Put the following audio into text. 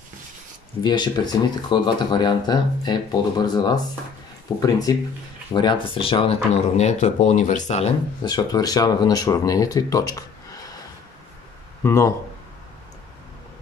Вие ще прецените кой от двата варианта е по-добър за вас. По принцип, варианта с решаването на уравнението е по-универсален, защото решаваме веднъж уравнението и точка. Но